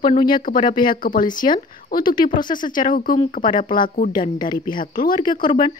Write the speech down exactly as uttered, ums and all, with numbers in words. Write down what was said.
Sepenuhnya kepada pihak kepolisian untuk diproses secara hukum kepada pelaku dan dari pihak keluarga korban.